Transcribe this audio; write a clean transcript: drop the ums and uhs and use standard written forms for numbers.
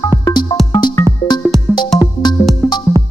(no speech)